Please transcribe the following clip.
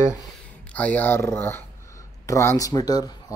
IR transmitter.